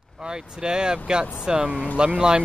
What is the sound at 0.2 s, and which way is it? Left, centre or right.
Speech, centre.